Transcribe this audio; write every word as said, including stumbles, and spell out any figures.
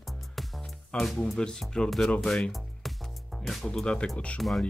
Album w wersji preorderowej jako dodatek otrzymali.